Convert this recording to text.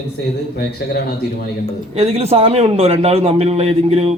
ചെയ്ത് പ്രേക്ഷകരാണ് അത് തീരുമാനിക്കേണ്ടത്. ഏതെങ്കിലും സാമ്യമുണ്ടോ രണ്ടാളും തമ്മിലുള്ള ഏതെങ്കിലും?